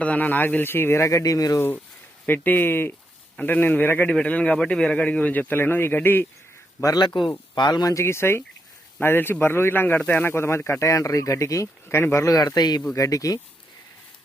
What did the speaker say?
అన్న నాకు తెలిసి వీరగడ్డి మీరు పెట్టి, అంటే నేను వీరగడ్డి పెట్టలేను కాబట్టి వీరగడ్డి గురించి చెప్తలేను. ఈ గడ్డి బర్రెలకు పాలు మంచిగా ఇస్తాయి. నాకు తెలిసి బర్రెలు ఇట్లా కడతాయి అన్న, కొంతమంది కట్టాయి అంటారు ఈ గడ్డికి, కానీ బర్రెలు కడతాయి ఈ గడ్డికి.